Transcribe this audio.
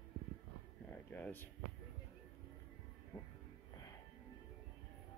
Alright, guys.